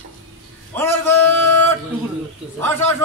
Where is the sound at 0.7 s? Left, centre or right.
Centre.